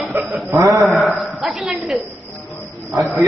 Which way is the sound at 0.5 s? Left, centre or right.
Right.